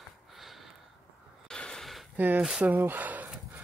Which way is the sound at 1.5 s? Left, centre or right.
Centre.